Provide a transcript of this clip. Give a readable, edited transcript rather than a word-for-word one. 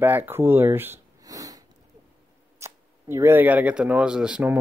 Back coolers. You really got to get the nose of the snowmobile.